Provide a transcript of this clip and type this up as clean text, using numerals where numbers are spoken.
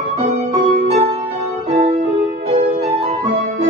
(no speech)